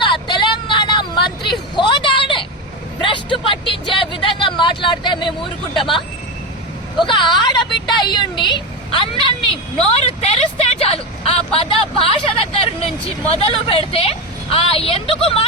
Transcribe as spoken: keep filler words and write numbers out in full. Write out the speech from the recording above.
తెలంగాణ మంత్రి హోదానే భ్రష్టు పట్టించే విధంగా మాట్లాడితే మేము ఊరుకుంటామా? ఒక ఆడబిడ్డ అయ్యుండి అన్నన్ని నోరు తెరిస్తే చాలు, ఆ పద భాష దగ్గర నుంచి మొదలు పెడితే ఆ ఎందుకు.